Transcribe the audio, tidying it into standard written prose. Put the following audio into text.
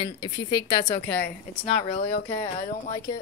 And if you think that's okay, it's not really okay. I don't like it.